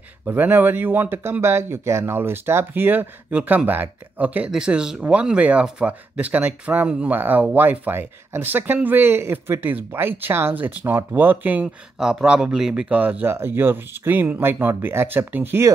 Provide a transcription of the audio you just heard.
But whenever you want to come back, you can always tap here, you will come back. Okay, this is one way of disconnect from Wi-Fi. And the second way, if it is by chance it's not working, probably because your screen might not be accepting here.